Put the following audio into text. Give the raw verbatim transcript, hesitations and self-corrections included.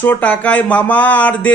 টাকায় মামা আর।